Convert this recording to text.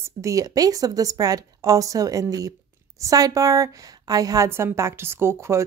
The base of the spread, also in the sidebar, I had some back to school quotes.